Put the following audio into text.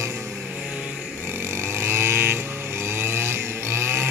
(no speech)